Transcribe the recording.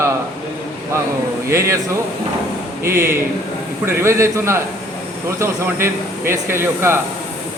మాకు ఏరియర్స్ ఈ ఇప్పుడు రివైజ్ అవుతున్న 2017 పే స్కేల్ యొక్క.